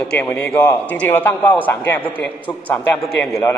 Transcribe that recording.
เกมวันนี้ก็จริงๆเราตั้งเป้า3แต้มทุกเกมทุก3แต้มทุกเกมอยู่แล้วนะ